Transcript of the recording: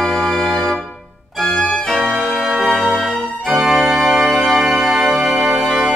(no speech)